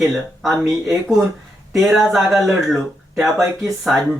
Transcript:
केलं. आम्ही एकूण 13 जागा लढलो, त्यापैकी.